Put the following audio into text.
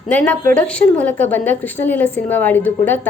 ನನ್ನ ಪ್ರೊಡಕ್ಷನ್ ಮೂಲಕ ಬಂದ ಕೃಷ್ಣಲೀಲಾ ಸಿನಿಮಾ ಮಾಡಿದ್ದು ಕೂಡ.